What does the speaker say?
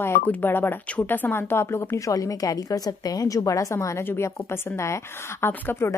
आया कुछ बड़ा बड़ा, छोटा सामान तो आप लोग अपनी ट्रॉली में कैरी कर सकते हैं, जो बड़ा सामान है जो भी आपको पसंद आया आप उसका प्रोडक्ट।